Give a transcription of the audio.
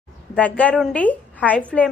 దగ్గరుండి high flame.